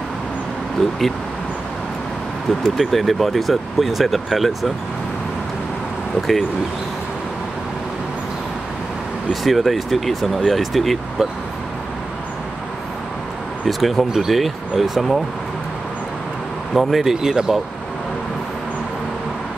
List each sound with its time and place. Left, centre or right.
0.7 s speech: centre
2.6 s speech: centre
9.3 s speech: centre
13.7 s speech: centre
16.7 s speech: centre